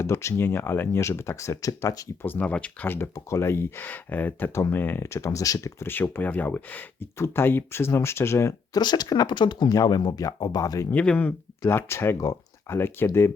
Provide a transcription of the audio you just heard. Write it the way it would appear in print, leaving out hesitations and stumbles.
Do czynienia, ale nie żeby tak sobie czytać i poznawać każde po kolei te tomy, czy tam zeszyty, które się pojawiały. I tutaj przyznam szczerze, troszeczkę na początku miałem obawy, nie wiem dlaczego, ale kiedy